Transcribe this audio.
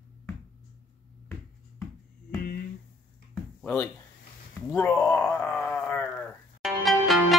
Willie. Roar!